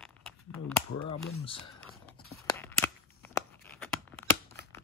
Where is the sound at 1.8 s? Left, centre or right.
Centre.